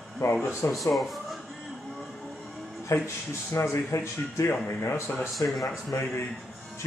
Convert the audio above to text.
Well, I've got some sort of snazzy HUD on me now, so I'm assuming that's maybe.